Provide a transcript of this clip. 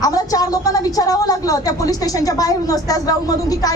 आम्हाला चार लोकांना विचारावं लागलं त्या पोलीस स्टेशनच्या बाहेरूनच, त्याच ग्राउंडमधून की काय.